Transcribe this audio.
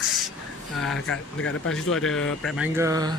Dekat depan situ ada Pret Manger.